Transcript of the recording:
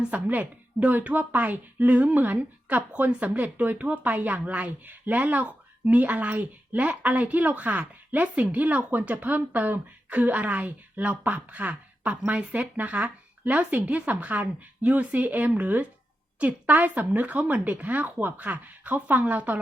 สำเร็จโดยทั่วไป หรือเหมือนกับคนสำเร็จโดยทั่วไปอย่างไร และเรามีอะไร และอะไรที่เราขาด และสิ่งที่เราควรจะเพิ่มเติมคืออะไร เราปรับค่ะ ปรับ mindset นะคะ แล้วสิ่งที่สำคัญ UCM หรือ จิตใต้สำนึกเขาเหมือนเด็ก5 ขวบค่ะ เขาฟังเราตลอด